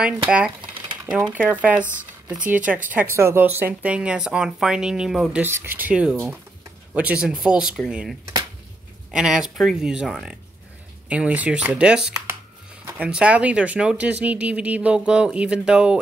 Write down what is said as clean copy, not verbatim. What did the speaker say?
Back. I don't care if it has the THX text logo, same thing as on Finding Nemo Disc 2, which is in full screen and has previews on it. Anyways, here's the disc. And sadly, there's no Disney DVD logo, even though